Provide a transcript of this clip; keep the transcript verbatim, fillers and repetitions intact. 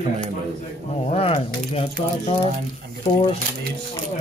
Commando. All right, we got a card. Forest.